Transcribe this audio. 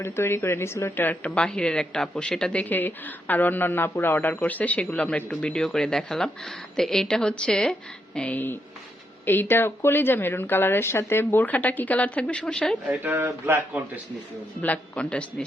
তৈরি করে নিয়েছিল, এটা একটা বাহিরের একটা আপু, সেটা দেখে আর অন্যান্য আপুরা অর্ডার করছে, সেগুলো আমরা একটু ভিডিও করে দেখালাম। তো এইটা হচ্ছে এইটা কলিজা মেরুন কালারের সাথে বোরখাটা কি কালার থাকবে সমস্যা? এটা ব্ল্যাক কন্ট্রাস্ট নিছি। Black contrast.